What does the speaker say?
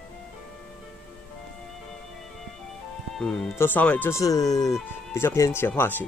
都稍微就是比较偏简化型。